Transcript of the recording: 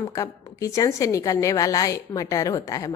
का किचन से निकलने वाला मटर होता है।